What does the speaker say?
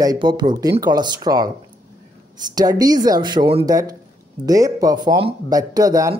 Lipoprotein cholesterol. Studies have shown that they perform better than